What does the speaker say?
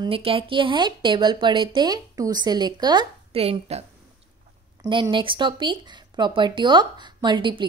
हमने क्या किया है, टेबल पढ़े थे 2 से लेकर 10 तक। Then next topic, property of multiplication.